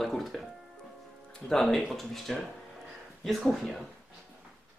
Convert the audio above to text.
Na kurtkę. Dalej oczywiście jest kuchnia.